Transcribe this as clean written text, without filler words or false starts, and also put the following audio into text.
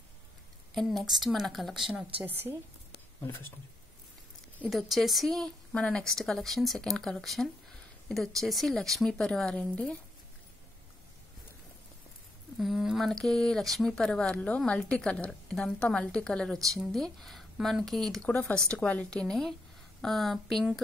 And next మన collection వచ్చేసి ఇది వచ్చేసి మన next collection, second collection. ఇది వచ్చేసి లక్ష్మీ పరివార్ అండి. మనకి లక్ష్మీ పరివార్లో మల్టీ కలర్, ఇదంతా మల్టీ కలర్ వచ్చింది మనకి. ఇది కూడా ఫస్ట్ క్వాలిటీనే, పింక్.